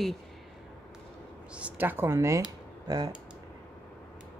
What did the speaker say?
Stuck on there, but.